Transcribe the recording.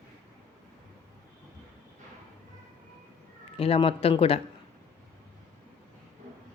ఇలా మొత్తం కూడా.